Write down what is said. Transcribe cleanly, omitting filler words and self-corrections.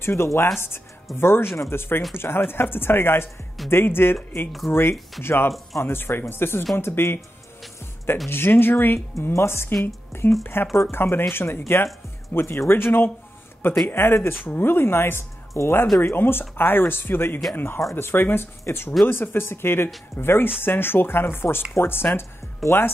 To the last version of this fragrance, which I have to tell you guys, they did a great job on this fragrance. This is going to be that gingery, musky, pink pepper combination that you get with the original, but they added this really nice leathery, almost iris feel that you get in the heart of this fragrance. It's really sophisticated, very sensual kind of for a sports scent. Last